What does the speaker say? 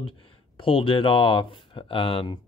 pulled it off.